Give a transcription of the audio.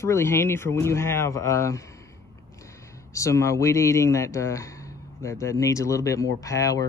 It's really handy for when you have some weed eating that needs a little bit more power.